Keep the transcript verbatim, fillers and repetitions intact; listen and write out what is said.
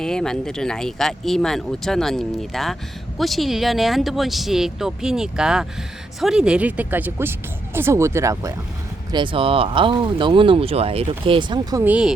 만드는 아이가 이만 오천 원입니다. 꽃이 일 년에 한두 번씩 또 피니까 서리 내릴 때까지 꽃이 계속 오더라고요. 그래서 아우 너무너무 좋아요. 이렇게 상품이.